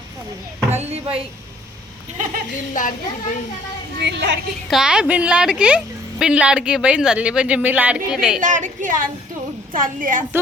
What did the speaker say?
चालली बाई, बिन लाडकी बहीण. काय बिन लाडकी? बिन लाडकी बहीण झाली म्हणजे मी लाडकी नाही. लाडकी आणि तू चालली. तू.